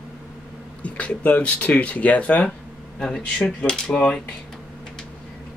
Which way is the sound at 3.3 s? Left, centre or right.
Centre.